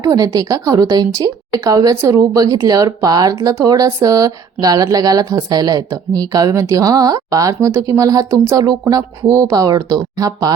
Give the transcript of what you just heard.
आठवण येते का खारुताईंची? काव्याचं रूप बघितल्यावर पार्थला थोडस गालातल्या गालात हसायला येतं आणि काव्य म्हणते हा. पार्थ म्हणतो की मला हा तुमचा लुक ना खूप आवडतो. हा.